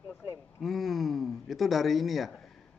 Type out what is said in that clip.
Muslim. Itu dari ini ya.